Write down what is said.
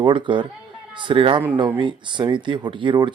वडकर, श्रीराम नवमी समिती, होटगी रोड.